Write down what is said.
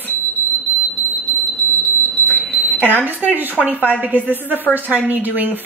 And I'm just gonna do 25 because this is the first time me doing